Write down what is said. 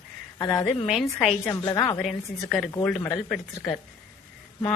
அதாவது men's high ஜம்ப்ல தான் அவர் என்ன செஞ்சிருக்காரு? Gold medal பிடிச்சிருக்காரு.